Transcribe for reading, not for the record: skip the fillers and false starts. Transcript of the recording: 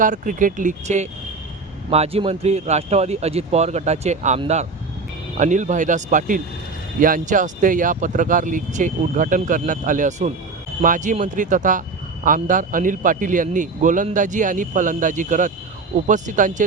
पत्रकार क्रिकेट लीगचे माजी मंत्री, राष्ट्रवादी अजित पवार गटाचे आमदार अनिल भाईदास पाटील यांच्या हस्ते या पत्रकार लीगचे उद्घाटन करण्यात आले असून माजी मंत्री तथा आमदार अनिल पाटील यांनी गोलंदाजी आणि फलंदाजी करत उपस्थितांचे.